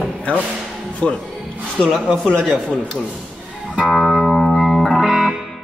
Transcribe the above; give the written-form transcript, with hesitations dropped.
Elf full. Full aja, full.